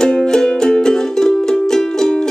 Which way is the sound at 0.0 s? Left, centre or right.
Centre.